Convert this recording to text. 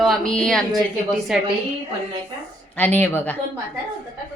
आम्ही आमच्या किट्टीसाठी. आणि हे बघा.